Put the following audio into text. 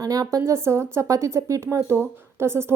आणि आपण जसं चपातीचं पीठ मळतो तसंच.